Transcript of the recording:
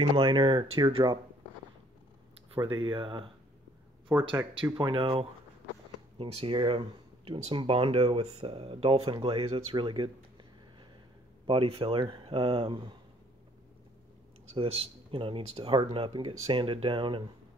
Dreamliner teardrop for the Fortec 2.0. You can see here I'm doing some Bondo with Dolphin Glaze. That's really good body filler. So this, you know, needs to harden up and get sanded down and